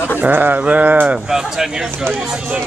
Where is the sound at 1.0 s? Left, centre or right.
Centre.